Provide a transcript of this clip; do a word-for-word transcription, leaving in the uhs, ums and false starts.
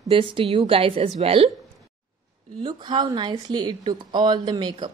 this to you guys as well. Look how nicely it took all the makeup.